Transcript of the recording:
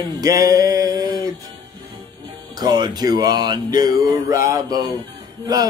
Gate. Called you on new rabble.